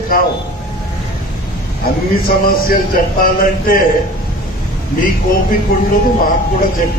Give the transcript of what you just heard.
కావు. అన్ని సమస్యలు చెప్పాలంటే మీ ఓపిక ఉండదు, మాకు కూడా చెప్ప.